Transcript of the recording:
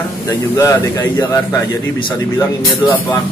dan juga DKI Jakarta. Jadi bisa dibilang ini adalah pelaku.